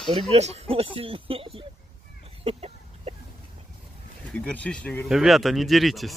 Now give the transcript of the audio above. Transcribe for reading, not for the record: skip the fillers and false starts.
Рвешь его сильнее. И горчичными руками. Ребята, не деритесь.